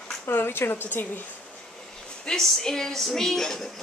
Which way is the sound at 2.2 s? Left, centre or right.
Centre.